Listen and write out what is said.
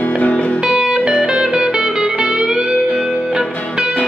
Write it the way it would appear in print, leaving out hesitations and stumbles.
(no speech)